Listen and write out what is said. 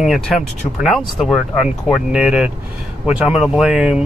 Attempt to pronounce the word uncoordinated, which I'm going to blame